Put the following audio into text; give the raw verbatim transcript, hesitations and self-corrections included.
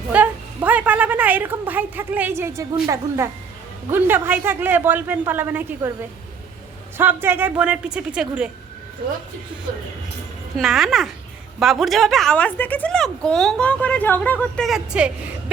তো ভয় পালাবে না এরকম ভাই থাকলে? এই যে এই যে গুন্ডা গুন্ডা গুন্ডা ভাই থাকলে বল পেন পালাবে না কি করবে? সব জায়গায় বোনের পিছে পিছে ঘুরে। না না, বাবুর যেভাবে আওয়াজ দেখেছিল, গো গো করে ঝগড়া করতে যাচ্ছে।